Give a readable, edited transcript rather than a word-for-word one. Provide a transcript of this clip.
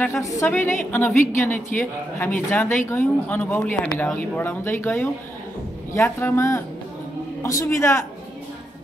सबै नै अनभिज्ञ नै थिए। हामी जाँदै गयौँ, अनुभवले हामीलाई अघि बढाउँदै गयो। यात्रामा असुविधा।